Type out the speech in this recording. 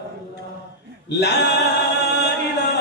লা।